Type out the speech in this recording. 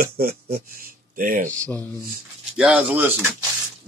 Damn. So, guys, listen.